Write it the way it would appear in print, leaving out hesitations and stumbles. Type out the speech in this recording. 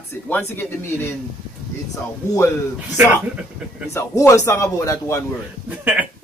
That's it. Once you get the meaning, it's a whole song. It's a whole song about that one word.